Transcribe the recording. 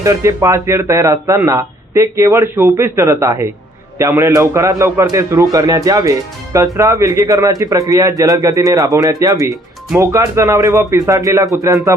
मीटरचे 5 शेड तयार असताना ते केवळ शोपीस ठरत आहे. त्यामुळे लवकरात लवकर ते सुरू करण्यात यावे. कचरा विलगीकरणाची प्रक्रिया जलद गतीने राबवण्यात यावी. मोकाट जनावरे व पिसाटलेल्या कुत्र्यांचा.